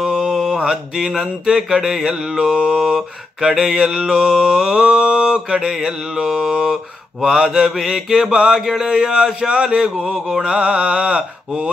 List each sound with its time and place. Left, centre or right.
0.0 s mantra: centre; by 2.8 s right
2.8 s mantra: centre
8.3 s mantra: right
8.5 s mantra: centre
10.1 s mantra: centre
10.4 s mantra: right